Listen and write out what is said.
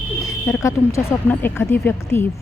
जर का तुमच्या स्वप्नात एखादी व्यक्ती.